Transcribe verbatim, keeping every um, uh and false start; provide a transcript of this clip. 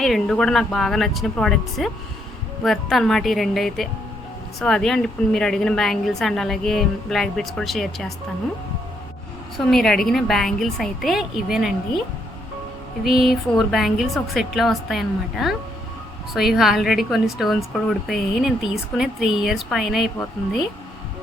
ఈ రెండు కూడా నాకు బాగా నచ్చిన ప్రోడక్ట్స్, వర్త్ అనమాట ఈ రెండు అయితే. సో అదే అండి, ఇప్పుడు మీరు అడిగిన బ్యాంగిల్స్ అండ్ అలాగే బ్లాక్ బీడ్స్ కూడా షేర్ చేస్తాను. సో మీరు అడిగిన బ్యాంగిల్స్ అయితే ఇవేనండి. ఇవి ఫోర్ బ్యాంగిల్స్ ఒక సెట్లో వస్తాయన్నమాట. సో ఇవి ఆల్రెడీ కొన్ని స్టోన్స్ కూడా ఊడిపోయాయి. నేను తీసుకునే త్రీ ఇయర్స్ పైన అయిపోతుంది.